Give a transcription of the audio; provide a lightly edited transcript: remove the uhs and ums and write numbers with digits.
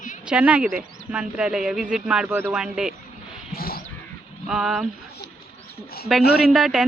ಚೆನ್ನಾಗಿದೆ ಮಂತ್ರಾಲಯ, ವಿಸಿಟ್ ಮಾಡ್ಬೋದು one day. ಬೆಂಗಳೂರಿಂದ 10.